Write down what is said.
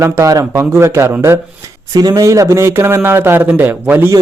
താരം പങ്കുവെക്കാറുണ്ട്. സിനിമയിൽ അഭിനയിക്കണമെന്നാണ് താരത്തിന്റെ വലിയ.